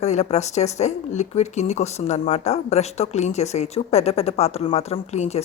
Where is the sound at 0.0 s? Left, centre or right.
Left.